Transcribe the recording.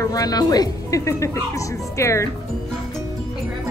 Run away. She's scared.